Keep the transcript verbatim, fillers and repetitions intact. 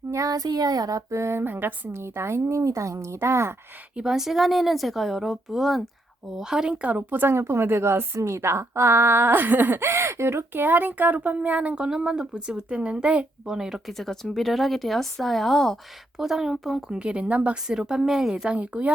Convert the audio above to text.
안녕하세요 여러분, 반갑습니다. 햇님이당입니다. 이번 시간에는 제가 여러분 어, 할인가로 포장용품을 들고 왔습니다. 와, 이렇게 할인가로 판매하는 건 한 번도 보지 못했는데 이번에 이렇게 제가 준비를 하게 되었어요. 포장용품 공개 랜덤박스로 판매할 예정이고요.